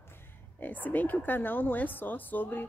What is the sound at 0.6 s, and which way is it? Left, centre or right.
Speech, left.